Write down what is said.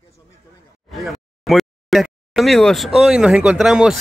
Muy bien, amigos, hoy nos encontramos